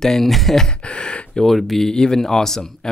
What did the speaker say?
then it would be even awesome.